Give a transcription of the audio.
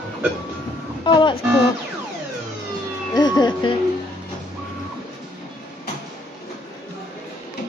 Oh, that's cool.